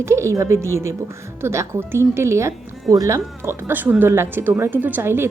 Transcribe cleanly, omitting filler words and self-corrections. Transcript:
এইভাবে দিয়ে দেবো। তো দেখো তিনটে লেয়ার করলাম, কতটা সুন্দর লাগছে। তোমরা কিন্তু চাইলে।